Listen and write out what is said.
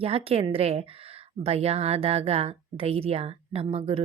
ಯಾಕೆ ಅಂದರೆ ಭಯ ಆದಾಗ ಧೈರ್ಯ ನಮ್ಮ ಗುರು.